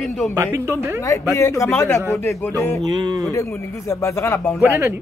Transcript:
Babi Ndombe. Nayebi ye, camarade ya Gode, Gode, Gode Nguningusa, bazalaka na Bandal. Gode nani?